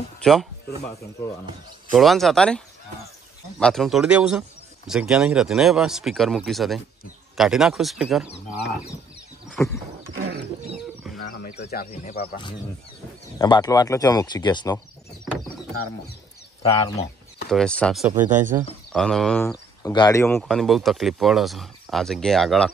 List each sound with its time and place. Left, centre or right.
0.2 s speech: centre
1.9 s speech: centre
9.6 s speech: centre
10.1 s wild animals: right
11.2 s speech: left
13.4 s speech: centre
16.6 s speech: centre
17.5 s speech: centre